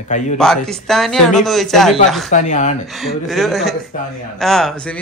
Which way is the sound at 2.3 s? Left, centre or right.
Left.